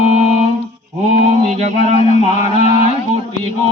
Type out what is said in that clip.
ஓம் இகபரம் மானாய் போற்றி.